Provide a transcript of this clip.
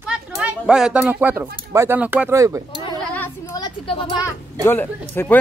Vaya, están los cuatro. Vaya, están los cuatro ahí, pues. Yo le, se fue.